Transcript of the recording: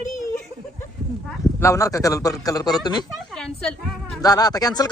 लावणार का कलर परत? कलर परत तुम्ही? कॅन्सल. झाला आता कॅन्सल.